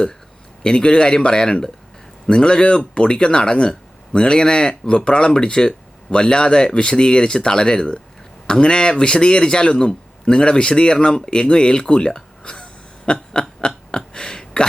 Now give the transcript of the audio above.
എനിക്കൊരു കാര്യം പറയാനുണ്ട്. നിങ്ങളൊരു പൊടിക്കൊന്ന് അടങ്ങ്. നിങ്ങളിങ്ങനെ വെപ്രാളം പിടിച്ച് വല്ലാതെ വിശദീകരിച്ച് തളരരുത്. അങ്ങനെ വിശദീകരിച്ചാലൊന്നും നിങ്ങളുടെ വിശദീകരണം എങ്ങും ഏൽക്കൂല.